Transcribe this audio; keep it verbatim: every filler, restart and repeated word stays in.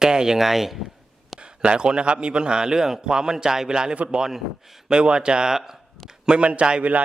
แก้ยังไง หลายคนนะครับมีปัญหาเรื่องความมั่นใจเวลาเล่นฟุตบอล ไม่ว่าจะ ไม่มั่นใจเวลา